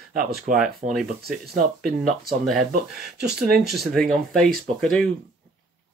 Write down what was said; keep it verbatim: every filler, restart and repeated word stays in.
That was quite funny, but it's not been knocked on the head. But just an interesting thing on Facebook. I do.